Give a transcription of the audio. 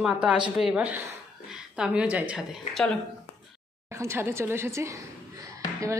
মা তো আসবে এবার, তো আমিও যাই ছাদে। চলো এখন ছাদে চলে এসেছি। এবারে।